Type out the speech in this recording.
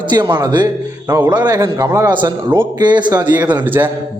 அதிசயமானது நம்ம உலகநாயகன் கமலஹாசன் லோகேஷ் காந்தி இயக்கத்தில் நடித்த.